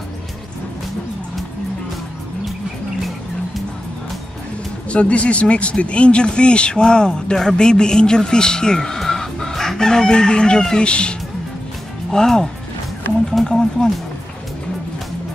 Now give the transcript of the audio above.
So this is mixed with angelfish. Wow, there are baby angelfish here. Hello, baby angelfish. Wow. Come on, come on, come on, come on.